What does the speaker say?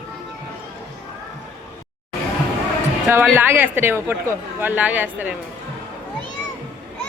వాళ్ళు లాగేస్తారేమో, పట్టుకో, వాళ్ళు లాగేస్తారేమో.